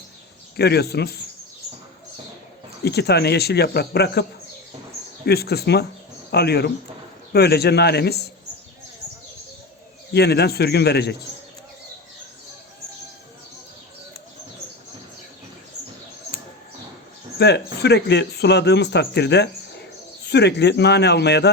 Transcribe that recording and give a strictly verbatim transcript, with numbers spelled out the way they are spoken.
Görüyorsunuz. İki tane yeşil yaprak bırakıp üst kısmı alıyorum. Böylece nanemiz yeniden sürgün verecek. Ve sürekli suladığımız takdirde sürekli nane almaya da